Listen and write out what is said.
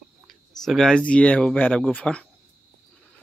So guys ये है वो भैरव गुफा।